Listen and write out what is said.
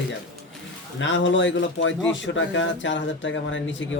যাবে। না হলো এগুলো 3500 টাকা, 4000 টাকা, মানে নিচে কেউ।